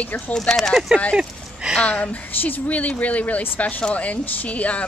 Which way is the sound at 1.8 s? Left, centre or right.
Left.